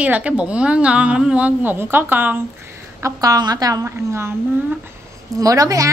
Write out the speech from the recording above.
Là cái bụng nó ngon lắm, bụng có con ốc con ở trong ăn ngon lắm. Muội đâu biết ăn.